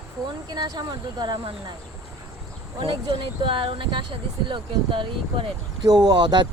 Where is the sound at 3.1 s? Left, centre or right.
Right.